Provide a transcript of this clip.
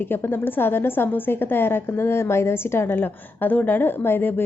അപ്പം നമ്മൾ സാധാരണ സമൂസയൊക്കെ തയ്യാറാക്കുന്നത് മൈദ വെച്ചിട്ടാണല്ലോ, അതുകൊണ്ടാണ് മൈദ.